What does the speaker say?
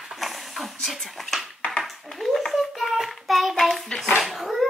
Kom, zitten. Wie zit daar bij? De